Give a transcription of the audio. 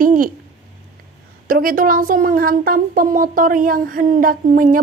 tinggi. Truk itu langsung menghantam pemotor yang hendak menyeberang.